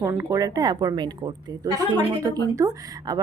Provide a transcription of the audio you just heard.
Phone করে একটা appointment করতে। তো সেই মতো কিন্তু আবার।